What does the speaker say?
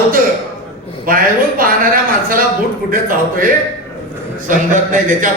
बाहेरून पाहणाऱ्या माणसाला बूट कुठे चावतोय समजत नाही. ज्याच्या.